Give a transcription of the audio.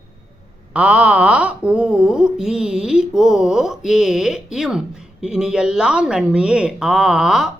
ஆ உ இ ஓ ஏ இம் இனி எல்லாம் நன்மையே. ஆ.